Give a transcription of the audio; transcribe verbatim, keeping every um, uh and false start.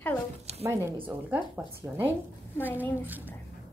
Hello. My name is Olga. What's your name? My name is Nika.